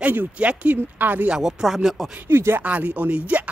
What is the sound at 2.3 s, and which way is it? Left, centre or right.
Speech, right.